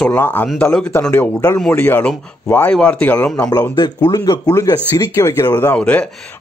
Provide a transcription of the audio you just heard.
சொல்லலாம். அந்த அளவுக்கு தன்னுடைய உடல் மொழியாலும் வாய் வார்த்தைகளாலும் நம்மளை வந்து குலுங்க குலுங்க சிரிக்க வைக்கிறவர் தான் அவர்.